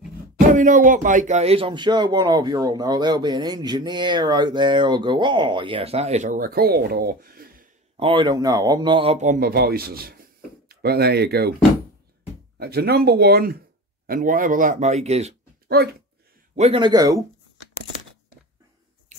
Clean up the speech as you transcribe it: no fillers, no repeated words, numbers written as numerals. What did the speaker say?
Let me know what make that is. I'm sure one of you will know. There'll be an engineer out there who'll go, oh, yes, that is a record, or I don't know. I'm not up on the voices. But there you go. That's a number one, and whatever that make is. Right, we're going to go.